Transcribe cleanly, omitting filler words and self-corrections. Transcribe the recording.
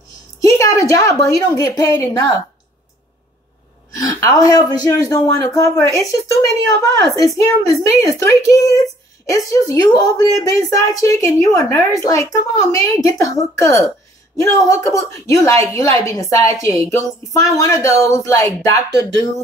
He got a job, but he don't get paid enough. Our health insurance don't want to cover. It's just too many of us. It's him, it's me, it's three kids. It's just you over there being side chick and you a nurse. Like, come on, man, get the hookup. You know, hook up. You like being a side chick. Go find one of those like Dr. Dudes.